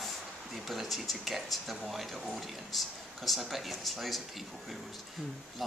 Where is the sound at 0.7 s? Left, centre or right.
Centre.